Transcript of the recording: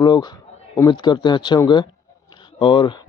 लोग उम्मीद करते हैं अच्छे होंगे। और।